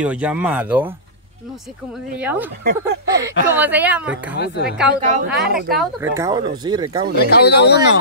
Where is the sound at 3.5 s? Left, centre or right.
Centre.